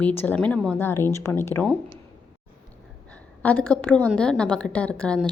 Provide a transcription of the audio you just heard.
Beads எல்லாமே நம்ம வந்து அரேஞ்ச் பண்ணிக்கிறோம். அதுக்கப்புறம் வந்து நம்மக்கிட்ட இருக்கிற அந்த